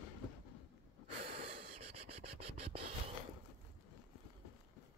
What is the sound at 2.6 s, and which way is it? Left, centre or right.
Music, right.